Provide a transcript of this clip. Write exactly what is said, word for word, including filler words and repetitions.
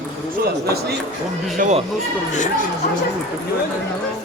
Что, нашли? Он бежит в одну сторону, в другую. Такой.